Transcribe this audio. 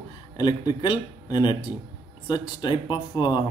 electrical energy. Such type of